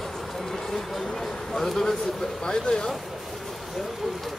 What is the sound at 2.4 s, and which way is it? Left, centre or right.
Speech, left.